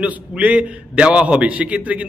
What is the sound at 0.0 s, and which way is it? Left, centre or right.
A man's voice, right.